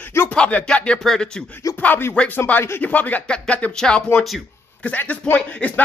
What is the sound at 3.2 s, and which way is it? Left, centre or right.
Speech, centre.